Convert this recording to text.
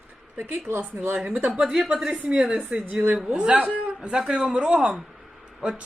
Такий класний лагерь. Ми там по дві, по три смены сиділи. Боже. За Кривим Рогом, от.